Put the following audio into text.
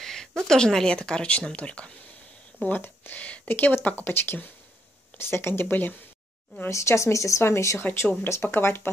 Ну, тоже на лето, короче, нам только. Вот. Такие вот покупочки в секонде были. Сейчас вместе с вами еще хочу распаковать.